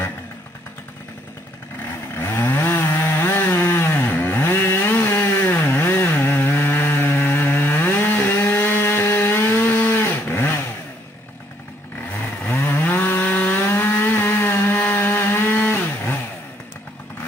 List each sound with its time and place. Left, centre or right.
2.1 s chainsaw: left
2.9 s a sound: left
3.2 s chainsaw: left
3.5 s chainsaw: left
8.4 s wood: left
12.4 s chainsaw: left
13.8 s chainsaw: left
14.8 s a sound: left